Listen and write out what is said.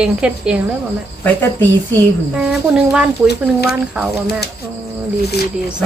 องเฮ็ดเองเลยบ่แม่ ไปแต่ตี 4พุ่น แม่ผู้หนึงว่านปุ๋ยผู้หนึงว่านเขาบ่แม่อ๋อดีดีดี